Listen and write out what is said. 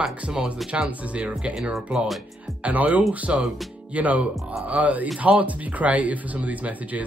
Maximise the chances here of getting a reply. And I also, you know, it's hard to be creative for some of these messages.